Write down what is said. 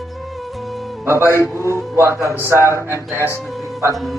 Bapak Ibu keluarga besar MTS Negeri 4.